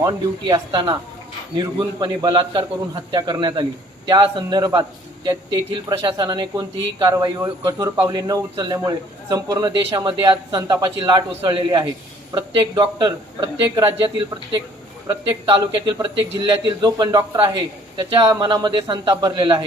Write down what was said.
On duty असताना निर्घृणपणे बलात्कार करून हत्या करण्यात आली. त्या संदर्भात तेथील प्रशासनाने कोणतीही कारवाई व कठोर पावले न उचलल्यामुळे संपूर्ण देशामध्ये आज संतापाची लाट उसळलेली आहे. प्रत्येक डॉक्टर, प्रत्येक राज्यातील, प्रत्येक प्रत्येक तालुक्यातील, प्रत्येक जिल्ह्यातील जो पण डॉक्टर आहे, त्याच्या मनामध्ये संताप भरलेला आहे.